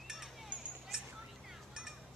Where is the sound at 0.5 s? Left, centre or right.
Centre.